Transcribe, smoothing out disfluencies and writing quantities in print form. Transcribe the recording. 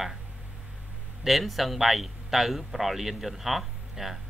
Đến sân bay ទៅប្រលានយន្តហោះ។